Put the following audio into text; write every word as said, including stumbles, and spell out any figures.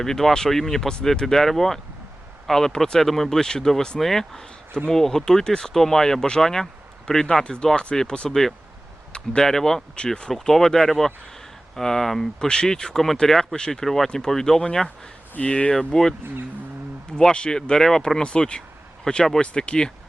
Від вашого імені посадити дерево. Але про це, я думаю, ближче до весни. Тому готуйтесь, хто має бажання приєднатись до акції "Посади дерево" чи фруктове дерево. Ем, Пишіть в коментарях, пишіть приватні повідомлення, і будуть, ваші дерева принесуть хоча б ось такі.